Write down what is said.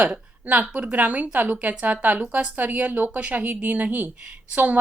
नागपूर ग्रामीण तालुक्याचा तालुकास्तरीय लोकशाही दिनही सोमवार.